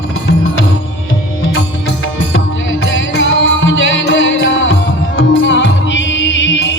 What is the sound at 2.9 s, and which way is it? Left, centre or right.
Music, left.